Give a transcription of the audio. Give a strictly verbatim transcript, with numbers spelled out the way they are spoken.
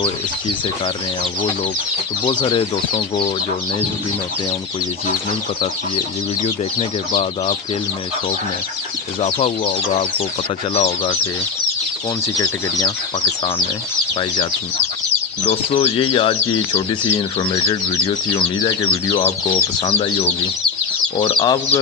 इस चीज़ से कर रहे हैं वो लोग। तो बहुत सारे दोस्तों को जो नए शौकीन होते हैं उनको ये चीज़ नहीं पता थी। ये वीडियो देखने के बाद आपके इल्म में, शौक़ में इजाफ़ा हुआ होगा, आपको पता चला होगा कि कौन सी कैटेगरियाँ पाकिस्तान में पाई जाती हैं। दोस्तों, यही आज की छोटी सी इन्फॉर्मेटिव वीडियो थी। उम्मीद है कि वीडियो आपको पसंद आई होगी और आप।